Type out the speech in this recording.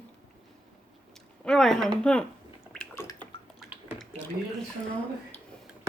อร่อยค่ะเพื่อน Heb je hier iets voor nodig?